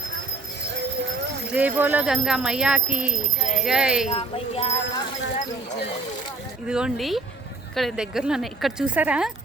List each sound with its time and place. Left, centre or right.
1.5 s speech: centre
4.1 s speech: left
6.7 s speech: centre